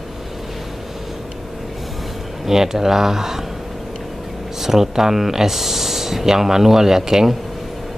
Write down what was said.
Ini adalah serutan es yang manual ya geng.